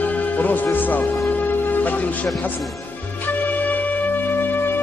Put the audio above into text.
Rose des Sables، قدم الشاب حسني.